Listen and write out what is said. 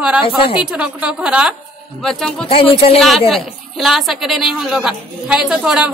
हो रहा, बहुत ही रोक टोक हो रहा, बच्चों को कहीं निकलने नहीं दे रहे। खिला सक रहे नहीं हम लोग है तो थोड़ा।